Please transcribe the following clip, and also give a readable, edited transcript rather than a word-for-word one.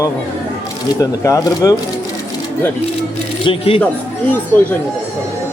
Nie ten kadr był. Lepiej. Dzięki. Dobrze. I spojrzenie teraz.